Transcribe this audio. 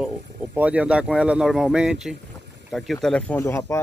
Ou pode andar com ela normalmente. Tá aqui o telefone do rapaz.